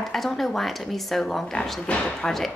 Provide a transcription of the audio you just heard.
I don't know why it took me so long to actually get the project